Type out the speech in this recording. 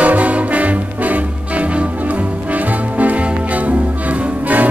(no speech)